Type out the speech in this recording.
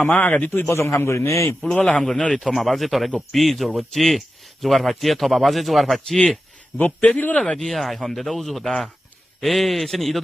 Ama agedi tui bojong ham gurinei, phulo pala ham gurinei, ori to ma ba je tore goppi jor gocche, jogar pacche, to baba je jogar pacche, goppe feel gora jai de ai, honde do uju hoda. E, seni ido.